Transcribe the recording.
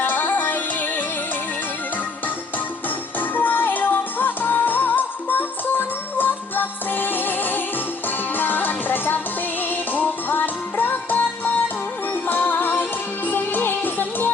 ไหว้หลวงพ่อโต วัดสุนวัดหลักสี่ งานประจำปีผูกพันรักกันมั่นหมายสัญญิงสัญญา